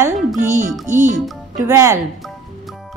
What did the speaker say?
L V E 12.